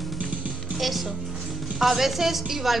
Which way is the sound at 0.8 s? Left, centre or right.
Centre.